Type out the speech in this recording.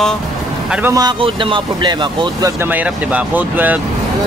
Ano ba mga code ng mga problema? Code 12 na mahirap, di ba? Code 12.